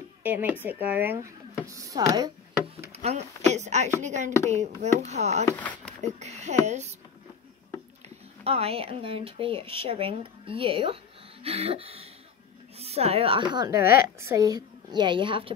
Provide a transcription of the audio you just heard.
It makes it going. So it's actually going to be real hard because I am going to be showing you. So I can't do it. So yeah, you have to.